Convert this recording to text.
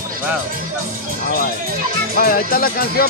Privado. Ah, vaya. Vaya, ahí está la canción.